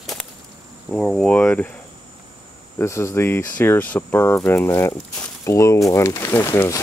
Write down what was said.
More wood. This is the Sears Suburban, that blue one. I think it was